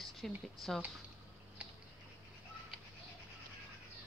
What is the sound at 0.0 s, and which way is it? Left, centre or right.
Speech, centre.